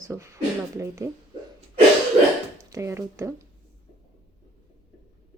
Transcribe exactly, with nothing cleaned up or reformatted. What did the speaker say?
असं फूल आपलं इथे तयार होतं.